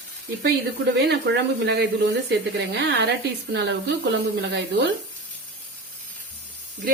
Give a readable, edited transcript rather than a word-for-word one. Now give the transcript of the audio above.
இப்போ இது கூடவே நான் குழம்பு மிளகாய் தூள் வந்து சேர்த்துக்கிறேங்க. அரை டீஸ்பூன் அளவுக்கு குழம்பு மிளகாய் தூள்.